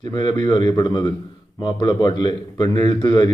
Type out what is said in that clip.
ജമീല ബീവി അറിയപ്പെടുന്നത് മാപ്പിളപ്പാട്ടിലെ പെണ്ണെഴുത്തുകാരി.